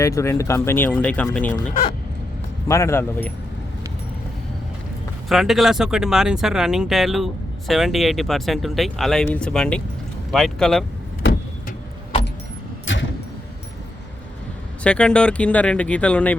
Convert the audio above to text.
లైట్లు రెండు కంపెనీ ఉండే కంపెనీ ఉన్నాయి. మాట్లాడదాం భయ్య. ఫ్రంట్ గ్లాస్ ఒకటి మారింది సార్. రన్నింగ్ టైర్లు 70-80% ఉంటాయి. అలాయ్ వీల్స్ బండి, white colour. Second door కింద రెండు గీతలు ఉన్నాయి.